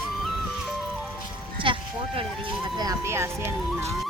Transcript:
ச்சே, ஃபோட்டோ எடுக்கிறீங்கன்னு பார்த்தா அப்படியே ஆசையாக இருந்ததுன்னா.